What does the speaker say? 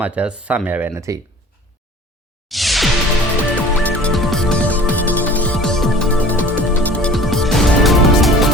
સમાચાર સામે આવ્યા નથી.